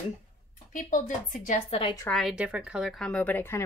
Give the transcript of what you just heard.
People did suggest that I try a different color combo, but I kind of